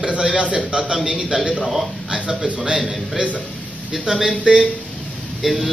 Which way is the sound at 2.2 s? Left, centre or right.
Right.